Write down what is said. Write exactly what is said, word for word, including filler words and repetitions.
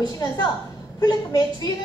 보시면서 플랫폼의 주인을.